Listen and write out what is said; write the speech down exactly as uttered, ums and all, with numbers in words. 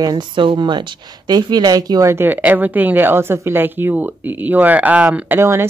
So much. They feel like you are their everything. They also feel like you, you're, um, I don't want to